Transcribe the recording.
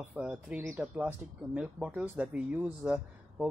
Of 3-liter plastic milk bottles that we use.